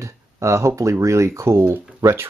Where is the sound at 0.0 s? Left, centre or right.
Right.